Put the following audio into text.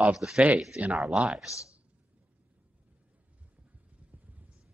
of the faith in our lives.